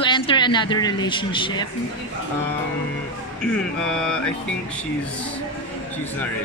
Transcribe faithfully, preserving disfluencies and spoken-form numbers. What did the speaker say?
Enter another relationship? Um, uh, I think she's she's not ready.